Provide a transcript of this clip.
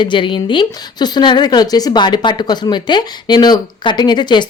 జరిగింది. చూస్తున్నారు కదా, ఇక్కడ వచ్చేసి బాడీ పార్ట్ కోసం అయితే నేను కటింగ్ అయితే చేస్తున్నాను.